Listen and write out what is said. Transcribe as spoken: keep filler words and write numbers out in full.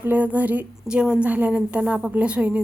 आपल्या घरी जेवण झाल्यानंतर आपापल्या सोयीने.